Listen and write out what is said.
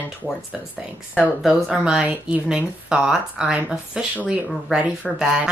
Towards those things. So those are my evening thoughts. I'm officially ready for bed.